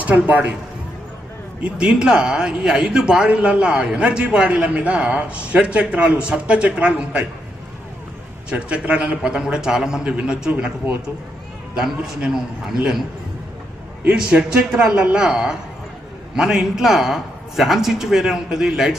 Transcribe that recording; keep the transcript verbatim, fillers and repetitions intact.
Astral body. ఈ దీంట్లో ఈ ఐదు బాడీలల్లో ఎనర్జీ బాడీల మీద షట్ చక్రాలు, సప్త చక్రాలు ఉంటాయి. షట్ చక్రాలు అనే పదం కూడా చాలామంది వినొచ్చు, వినకపోవచ్చు. దాని గురించి నేను అనలేను. ఈ షట్ చక్రాలల్లా మన ఇంట్లో ఫ్యాన్ స్విచ్ వేరే ఉంటుంది, లైట్.